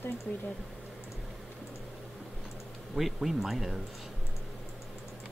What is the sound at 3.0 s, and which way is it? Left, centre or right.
Speech, centre.